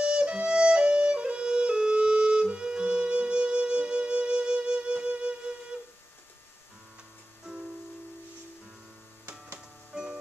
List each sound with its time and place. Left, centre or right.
0.0 s music: right
9.9 s music: centre